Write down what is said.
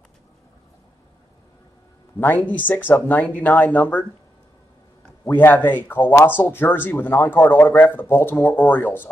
96 of 99 numbered. We have a colossal jersey with an on-card autograph for the Baltimore Orioles.